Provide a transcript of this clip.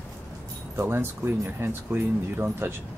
The lens clean, your hands clean, you don't touch.